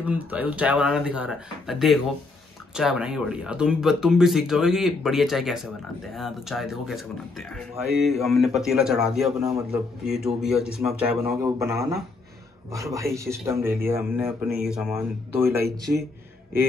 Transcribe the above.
तुम भाई चाय बनाना दिखा रहा है, देखो चाय बनाएंगे बढ़िया, तुम भी सीख जाओगे कि बढ़िया चाय कैसे बनाते हैं। तो चाय देखो कैसे बनाते हैं। तो भाई हमने पतीला चढ़ा दिया अपना, मतलब ये जो भी है जिसमें आप चाय बनाओगे वो बनाना। और भाई सिस्टम ले लिया हमने अपने ये सामान, 2 इलायची,